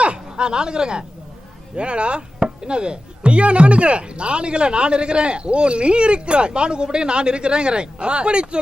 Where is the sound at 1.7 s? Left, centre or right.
Right.